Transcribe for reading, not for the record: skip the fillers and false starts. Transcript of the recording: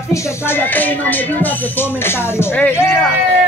Así que cállate y no me digas de comentario. ¡Ey, mira!